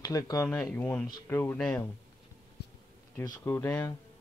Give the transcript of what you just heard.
Click on it, you want to scroll down. Do you scroll down?